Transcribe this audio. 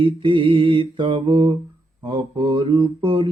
তে তব অপরূপ।